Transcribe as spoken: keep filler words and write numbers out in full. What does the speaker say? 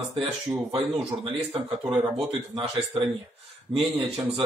Настоящую войну журналистам, которые работают в нашей стране. Менее чем за